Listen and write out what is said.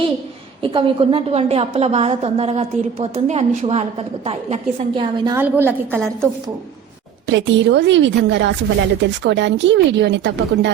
ఇక మీకున్నటువంటి అప్పుల బాధ తొందరగా తీరిపోతుంది. అన్ని శుభాలు కలుగుతాయి. లక్కీ సంఖ్య 54, లక్కీ కలర్ తుప్పు. ప్రతిరోజు ఈ విధంగా రాశి ఫలాలు తెలుసుకోవడానికి వీడియోని తప్పకుండా.